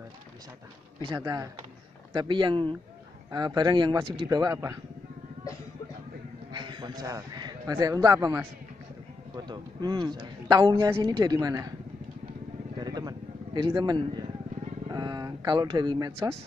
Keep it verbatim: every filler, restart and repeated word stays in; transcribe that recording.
Wisata. Wisata. Tapi yang uh, barang yang wajib dibawa apa? Ponsel. Mas, untuk apa, Mas? Foto. Hmm. Selfie. Taunya sini dari mana? Dari teman. Dari teman. Ya. Uh, kalau dari medsos?